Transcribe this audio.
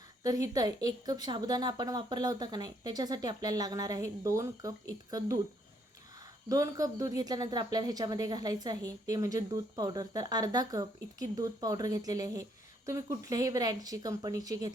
तर इथं 1 कप साबुदाणा आपण वापरला होता का नाही, त्याच्यासाठी आपल्याला लागणार आहे 2 कप इतकं दूध. 2 कप दूध घेतल्यानंतर आपल्याला ह्याच्यामध्ये घालायचं आहे ते म्हणजे दूध पावडर. तर अर्धा कप इतकी दूध पावडर घेतलेली आहे. तुम्ही कुठल्याही ब्रँडची, कंपनीची घेतली.